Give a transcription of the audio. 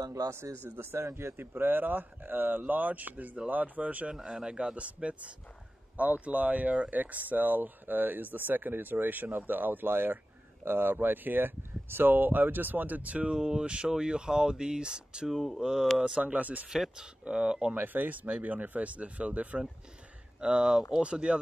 Sunglasses is the Serengeti Brera large. This is the large version, and I got the Smith's Outlier XL, is the second iteration of the Outlier right here. So I just wanted to show you how these two sunglasses fit on my face. Maybe on your face they feel different. Also, the other